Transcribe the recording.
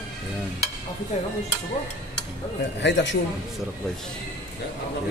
Ayan. هيدا شو؟ Sarap guys.